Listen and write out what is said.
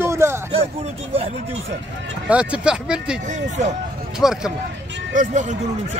ولا؟ يقولوا تفاح بلدي وسام. تفاح بلدي. ايوا وسام. تبارك الله. اش باقي نقولوا لهم؟